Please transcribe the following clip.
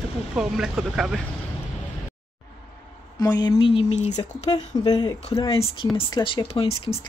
Po mleko do kawy. Moje mini, mini zakupy w koreańskim slash japońskim.